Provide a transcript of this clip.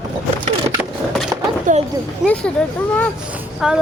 Bak dövdüm. Neyse dövdüm ama.